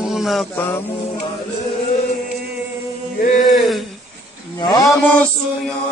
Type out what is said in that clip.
Na pa mu ale. Ye. Nyamosu.